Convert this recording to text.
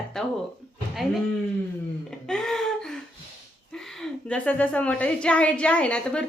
आता हो आहे ना? जसं जसं मोठं ह्याची हाईट जी आहे ना, तर भरपूर.